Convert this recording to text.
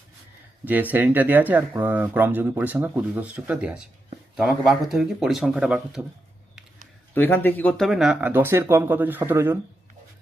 যে শ্রেণীটা দেওয়া আছে আর ক্রমযোগী পরিসংখ্যা ক্ষুদ্রতর সূচকটা দেওয়া আছে। তো আমাকে বার করতে হবে কি? পরিসংখ্যাটা বার করতে হবে। তো এখান থেকে কী করতে হবে না, 10-এর কম কত হচ্ছে? 17 জন।